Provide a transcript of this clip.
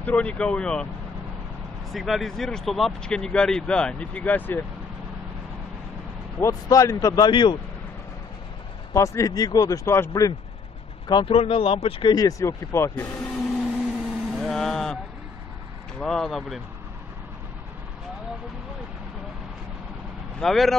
Электроника у него. Сигнализирует, что лампочка не горит, да, нифига себе. Вот Сталин-то давил последние годы, что аж, блин, контрольная лампочка есть, елки-палки. Ладно, блин. Наверное,